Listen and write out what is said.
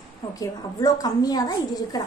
ஓகேவா? அவ்வளோ கம்மியாக தான் இது இருக்கணும்.